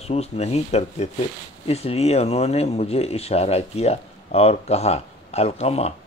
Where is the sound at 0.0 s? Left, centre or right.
Left.